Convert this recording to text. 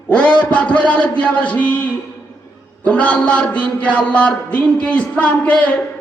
ও পাথর আলেকদিয়াবাসী, তোমরা আল্লাহর দিনকে, ইসলামকে